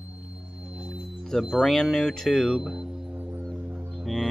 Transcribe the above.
It's a brand new tube.